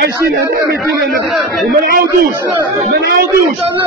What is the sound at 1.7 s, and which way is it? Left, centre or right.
Speech, right.